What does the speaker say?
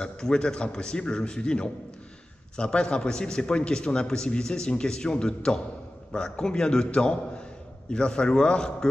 Pouvait être impossible. Je me suis dit non, ça va pas être impossible, c'est pas une question d'impossibilité, c'est une question de temps. Voilà, combien de temps il va falloir que